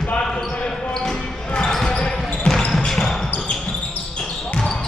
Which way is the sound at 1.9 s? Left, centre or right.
Left.